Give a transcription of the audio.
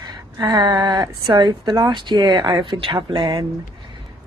So for the last year I have been travelling.